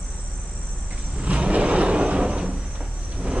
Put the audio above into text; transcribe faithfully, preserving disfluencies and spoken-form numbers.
(no speech)